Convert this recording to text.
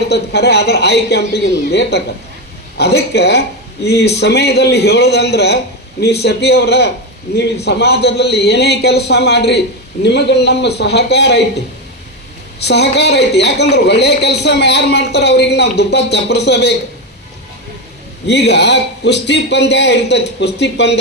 ಇರ್ತೈತೆ ಖರೆ, ಆದ್ರೆ ಐ ಕ್ಯಾಂಪಿಗೆ ಲೇಟ್ ಆಕತ್ತೆ. ಅದಕ್ಕೆ ಈ ಸಮಯದಲ್ಲಿ ಹೇಳೋದಂದ್ರೆ, ನೀವು ಶಫಿಯವರ, ನೀವು ಈ ಸಮಾಜದಲ್ಲಿ ಏನೇ ಕೆಲಸ ಮಾಡ್ರಿ, ನಿಮಗೆ ನಮ್ಮ ಸಹಕಾರ ಐತಿ, ಸಹಕಾರ ಐತಿ. ಯಾಕಂದ್ರೆ ಒಳ್ಳೆಯ ಕೆಲಸ ಯಾರು ಮಾಡ್ತಾರೋ ಅವ್ರಿಗೆ ನಾವು ದುಪ್ಪ ಚಪ್ಪರಿಸಬೇಕು. ಈಗ ಕುಸ್ತಿ ಪಂದ್ಯ ಇರ್ತೈತಿ, ಕುಸ್ತಿ ಪಂದ್ಯ.